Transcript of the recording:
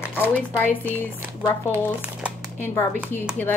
Always buys these Ruffles in barbecue.